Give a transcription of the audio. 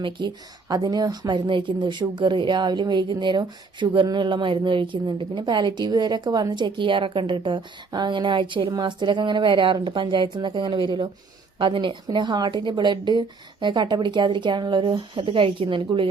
അമ്മയ്ക്ക് അതിന് മരുന്ന് കഴിക്കുന്നുണ്ട്. ഷുഗർ രാവിലെ വൈകുന്നേരം ഷുഗറിനുള്ള മരുന്ന് കഴിക്കുന്നുണ്ട്. പിന്നെ പാലിയേറ്റീവുകാരൊക്കെ വന്ന് ചെക്ക് ചെയ്യാറൊക്കെ ഉണ്ട് കേട്ടോ. അങ്ങനെ ആഴ്ചയിലും മാസത്തിലൊക്കെ അങ്ങനെ വരാറുണ്ട്. പഞ്ചായത്തിൽ നിന്നൊക്കെ അങ്ങനെ വരുമല്ലോ അതിന്. പിന്നെ ഹാർട്ടിൻ്റെ ബ്ലഡ് കട്ട പിടിക്കാതിരിക്കാനുള്ളൊരു ഇത് കഴിക്കുന്നുണ്ട്, ഗുളിക.